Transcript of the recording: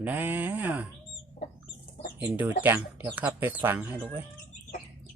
แล้ว เอ็นดูจัง เดี๋ยวเข้าไปฝังให้ลูกเอ้ย